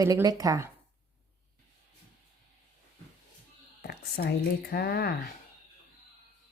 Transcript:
เล็กๆค่ะ ตักใส่เลยค่ะ